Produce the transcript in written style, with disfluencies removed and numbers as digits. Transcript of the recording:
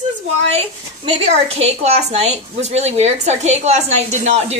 This is why maybe our cake last night was really weird, because our cake last night did not do